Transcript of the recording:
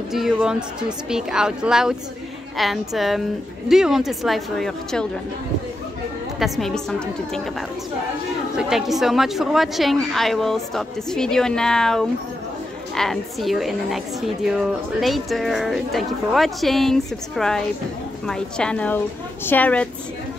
Do you want to speak out loud? And do you want this life for your children? That's maybe something to think about. So thank you so much for watching. I will stop this video now and see you in the next video later. Thank you for watching. Subscribe my channel, share it.